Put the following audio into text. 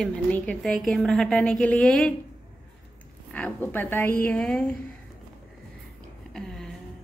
मन नहीं करता है कैमरा हटाने के लिए, आपको पता ही है।